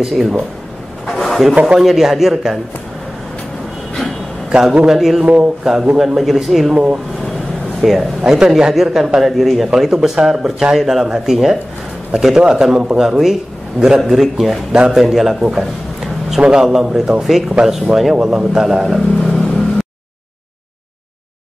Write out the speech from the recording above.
Ilmu. Jadi pokoknya dihadirkan keagungan ilmu, keagungan majelis ilmu. Ya, itu yang dihadirkan pada dirinya. Kalau itu besar, bercahaya dalam hatinya, maka itu akan mempengaruhi gerak-geriknya dalam apa yang dia lakukan. Semoga Allah memberi taufik kepada semuanya. Wallahu ta'ala alam.